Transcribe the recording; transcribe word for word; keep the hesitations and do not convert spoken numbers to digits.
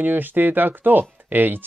入していただくと、えー、いち